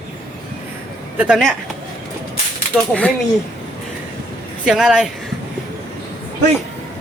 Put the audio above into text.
แต่ตอนเนี้ย ตัวผมไม่มี เสียงอะไร เฮ้ย